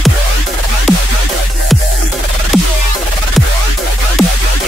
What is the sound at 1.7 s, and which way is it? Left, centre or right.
Music, centre.